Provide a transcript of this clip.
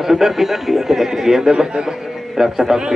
सुंदर किक, गेंद रक्षक।